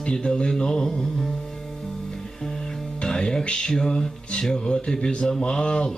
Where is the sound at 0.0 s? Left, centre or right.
Left.